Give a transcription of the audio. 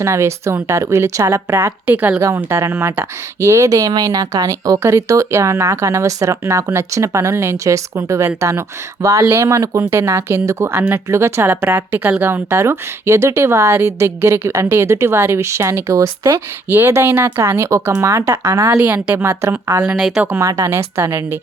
వేస్తూ ఉంటారు. వీళ్ళు చాలా ప్రాక్టికల్గా ఉంటారనమాట. ఏదేమైనా కానీ ఒకరితో నాకు అనవసరం, నాకు నచ్చిన పనులు నేను చేసుకుంటూ వెళ్తాను, వాళ్ళేమనుకుంటే నాకెందుకు అన్నట్లుగా చాలా ప్రాక్టికల్గా ఉంటారు. ఎదుటి వారి దగ్గరికి అంటే ఎదుటి వారి విషయానికి వస్తే ఏదైనా కానీ ఒక మాట అనాలి అంటే మాత్రం వాళ్ళనైతే ఒక మాట అనేస్తానండి.